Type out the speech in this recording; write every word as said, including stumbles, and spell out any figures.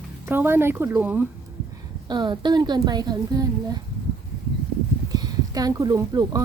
เพราะว่าน้อยขุดหลุม เอ่อตื้นเกินไปค่ะเพื่อนๆนะ การขุดหลุมปลูก